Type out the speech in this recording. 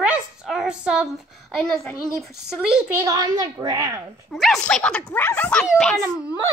Rest are some items that you need for sleeping on the ground. We're gonna sleep on the ground. I want See you on a